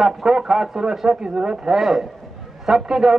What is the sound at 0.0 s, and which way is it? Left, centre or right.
A man's voice, centre.